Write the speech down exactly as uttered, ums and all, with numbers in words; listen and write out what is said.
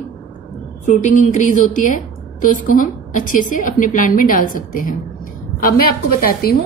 Fruiting increase होती है, तो उसको हम अच्छे से अपने प्लांट में डाल सकते हैं। अब मैं आपको बताती हूँ।